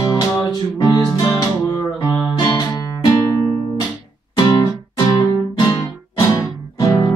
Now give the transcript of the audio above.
How to raise my world around.